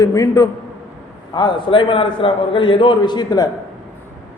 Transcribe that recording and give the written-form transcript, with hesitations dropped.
மீண்டும் சுலைமான் அலைஹிஸ்ஸலாம் அவர்கள் ஏதோ ஒரு விஷயத்தில்.